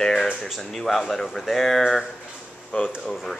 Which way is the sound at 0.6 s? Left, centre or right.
Centre.